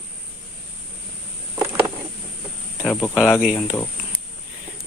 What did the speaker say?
Kita buka lagi untuk.